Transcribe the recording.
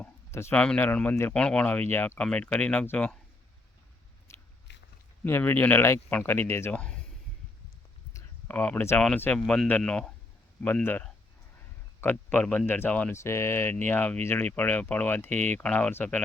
તો સ્વામિનારાયણ મંદિર કોણ કોણ આવી ગયા, કમેન્ટ કરી નાખજો ને વિડીયોને લાઈક પણ કરી દેજો. હવે આપણે જવાનું છે બંદર, કતપર બંદર જવાનું છે. ત્યાં વીજળી પડવાથી ઘણા વર્ષો પહેલાં.